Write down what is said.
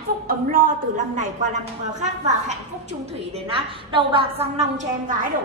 Phúc ấm lo từ năm này qua năm khác và hạnh phúc chung thủy đến đầu bạc răng long cho em gái.